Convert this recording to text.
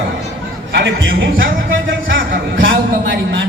ખાલી ભેહું સારું તો જલસા કરું. ખાવ તમારી માન.